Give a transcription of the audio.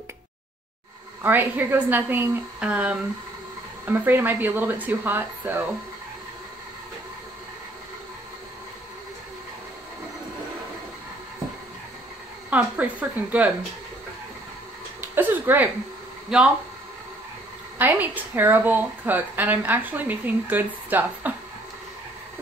All right, here goes nothing. I'm afraid it might be a little bit too hot, so. Oh, pretty freaking good. This is great. You all, I am a terrible cook and I'm actually making good stuff.